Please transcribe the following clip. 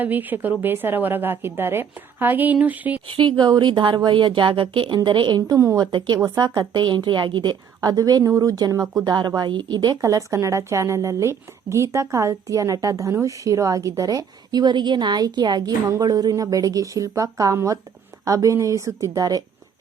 ವೀಕ್ಷಕರು ಬೇಸರ ಹೊರಗಾಕಿದ್ದಾರೆ. ಹಾಗೆ ಇನ್ನು ಶ್ರೀ ಶ್ರೀ ಗೌರಿ ಧಾರಾವಾಹಿಯ ಜಾಗಕ್ಕೆ ಎಂದರೆ 8:30ಕ್ಕೆ ಹೊಸ ಕತ್ತೆ ಎಂಟ್ರಿಯಾಗಿದೆ. ಅದುವೇ 100 ಜನ್ಮಕ್ಕೂ ಧಾರಾವಾಹಿ. ಇದೇ ಕಲರ್ಸ್ ಕನ್ನಡ ಚಾನೆಲ್ನಲ್ಲಿ ಗೀತಾ ಖ್ಯಾತಿಯ ನಟ ಧನುಷ್ ಹೀರೋ ಆಗಿದ್ದರೆ, ಇವರಿಗೆ ನಾಯಕಿಯಾಗಿ ಮಂಗಳೂರಿನ ಬೆಡಗಿ ಶಿಲ್ಪಾ ಕಾಮತ್ ಅಭಿನಯಿಸುತ್ತಿದ್ದಾರೆ.